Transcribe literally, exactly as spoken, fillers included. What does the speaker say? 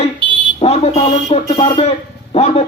ধর্ম পালন করতে পারবে, ধর্ম।